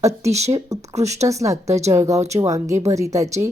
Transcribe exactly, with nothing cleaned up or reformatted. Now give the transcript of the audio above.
अतिशय उत्कृष्टच लागतं जळगावचे वांगे भरिताचे.